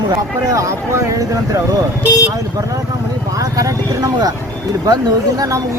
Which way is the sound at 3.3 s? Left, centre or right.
Right.